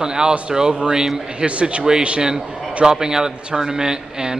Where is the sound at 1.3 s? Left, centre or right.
Right.